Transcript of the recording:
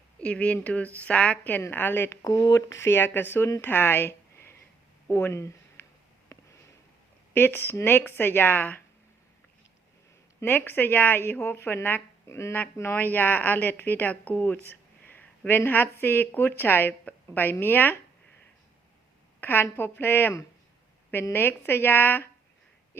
Ich will du sagen, alles gut für Gesundheit und bis nächstes Jahr. Nächstes Jahr, ich hoffe, nach Neujahr alles wieder gut. Wenn hat sie Gutschein bei mir, kein Problem. Wenn nächstes Jahr.